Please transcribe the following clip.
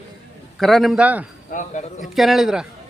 ಕರ ನಿಮ್ದಾ? ಎತ್ಕೇನು ಹೇಳಿದ್ರ?